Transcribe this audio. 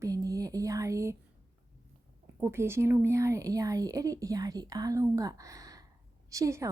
ပင်နေတဲ့အရာတွေကိုဖြေရှင်းလို့မရတဲ့အရာတွေအဲ့ဒီအရာတွေအားလုံးကရှေ့လျှောက်။